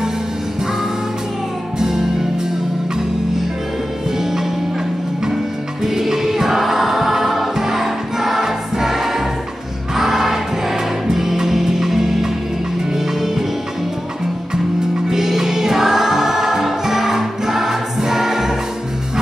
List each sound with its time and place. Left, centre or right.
1.8 s music: centre
4.2 s music: centre
7.5 s choir: centre
9.9 s music: centre
15.0 s music: centre